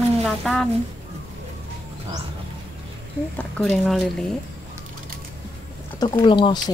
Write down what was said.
Ratan. Tak gorengno lele. Tuku lengose.